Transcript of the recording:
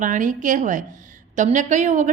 પ્રાણી કહેવાય. તમને કયો?